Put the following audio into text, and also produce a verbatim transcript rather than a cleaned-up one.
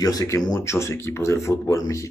Yo sé que muchos equipos del fútbol mexicano.